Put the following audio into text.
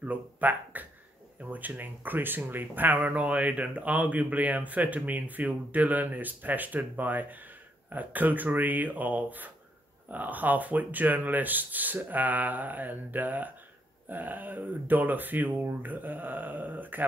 Look Back, in which an increasingly paranoid and arguably amphetamine-fueled Dylan is pestered by a coterie of half-wit journalists and dollar-fueled